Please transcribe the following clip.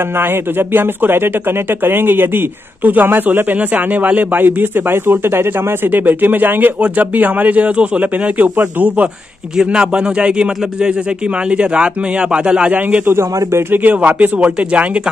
करना है। तो जब भी हम इसको डायरेक्ट कनेक्ट करेंगे यदि, तो जो हमारे सोलर पैनल से आने वाले 20 से 22 वोल्ट डायरेक्ट हमारे सीधे बैटरी में जाएंगे। और जब भी हमारे जो सोलर पैनल के ऊपर धूप गिरना बंद हो जाएगी, मतलब जैसे कि मान लीजिए रात में या बादल आ जाएंगे, तो जो हमारी बैटरी के वापस वोल्टेज जाएंगे।